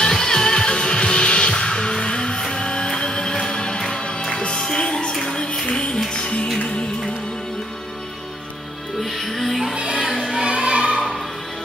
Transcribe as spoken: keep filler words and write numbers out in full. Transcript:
Forever, we're sailing to infinity. We're higher.